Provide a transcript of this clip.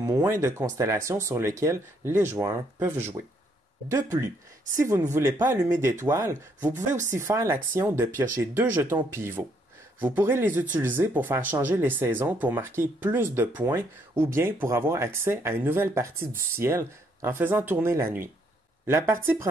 Moins de constellations sur lesquelles les joueurs peuvent jouer. De plus, si vous ne voulez pas allumer d'étoiles, vous pouvez aussi faire l'action de piocher deux jetons pivots. Vous pourrez les utiliser pour faire changer les saisons pour marquer plus de points ou bien pour avoir accès à une nouvelle partie du ciel en faisant tourner la nuit. La partie prend